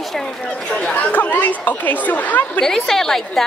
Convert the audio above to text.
Strangers. Complete. Okay, so how Did he say it like that?